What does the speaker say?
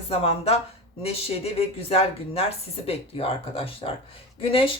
Zamanda neşeli ve güzel günler sizi bekliyor arkadaşlar. Güneş.